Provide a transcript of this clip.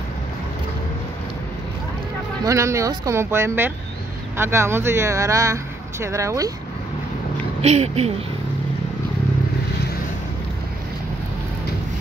Bueno amigos, como pueden ver, acabamos de llegar a Chedraui.